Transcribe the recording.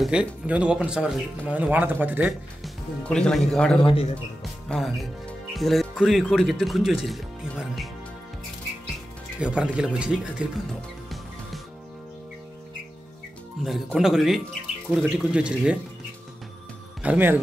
இருக்குது. இங்கே வந்து ஓப்பன் ஷவர் இருக்குது. நம்ம வந்து வானத்தை பார்த்துட்டு குளிக்கலாம். இங்கே கார்டன்லாம். இதில் குருவி கூடு கட்டி குஞ்சு வச்சிருக்கு. நீங்கள் பாருங்கள், இங்கே பறந்து கீழே போச்சு, அது திருப்பி வந்துடும். இந்த இருக்குது கொண்ட குருவி கூடு கட்டி குஞ்சு வச்சிருக்கு. அருமையாக இருக்குது.